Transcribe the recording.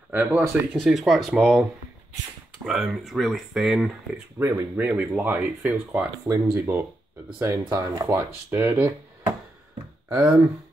But that's it, you can see it's quite small. It's really thin, it's really, really light. It feels quite flimsy, but at the same time quite sturdy.